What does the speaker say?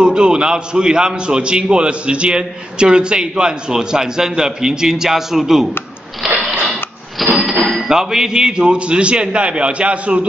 度，然后除以它们所经过的时间，就是这一段所产生的平均加速度。然后 VT 图直线代表加速度。